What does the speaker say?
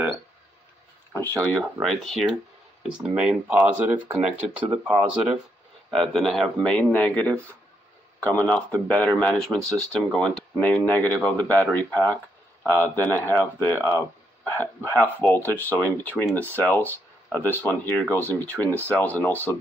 I'll show you right here is the main positive connected to the positive. Then I have main negative coming off the battery management system, going to main negative of the battery pack. Then I have the half voltage, so in between the cells. This one here goes in between the cells and also